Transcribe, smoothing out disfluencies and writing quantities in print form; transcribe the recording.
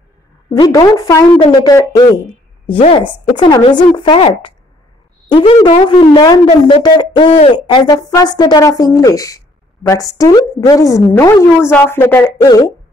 We don't find the letter A. Yes, it's an amazing fact. Even though we learn the letter A as the first letter of English, but still there is no use of letter A.